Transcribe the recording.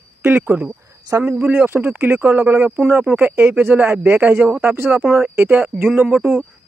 Click কৰি দিব। Submit বুলি অপশ্যনটোত click কৰাৰ লগে লগে পুনৰ আপোনালোকে এই পেজলৈ বেক আহি যাব। তাৰপিছত আপোনাৰ এতিয়া যোন নম্বৰটো।